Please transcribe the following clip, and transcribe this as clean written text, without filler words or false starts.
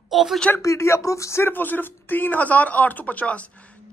Official PTA approve सिर्फ और सिर्फ 3850।